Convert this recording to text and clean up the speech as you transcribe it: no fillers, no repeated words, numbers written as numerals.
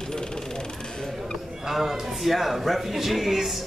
Yeah, refugees.